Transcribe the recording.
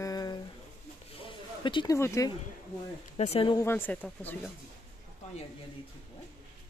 Petite nouveauté. Là, c'est 1,27 € hein, pour celui-là. Pourtant, il y a des trucs, ouais.